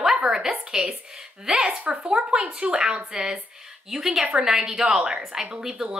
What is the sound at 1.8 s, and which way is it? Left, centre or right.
Speech, right.